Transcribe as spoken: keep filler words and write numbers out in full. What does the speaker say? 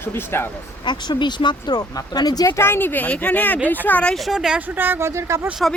একশো বিশ টাকা গজ। একশো বিশ মাত্র। মানে মাত্র একশো বিশ টাকা। যেটাই নিবে এখানে মানে যেটাই নিবে দুইশো, আড়াইশো, দেড়শো টাকা গজের কাপড় সবই।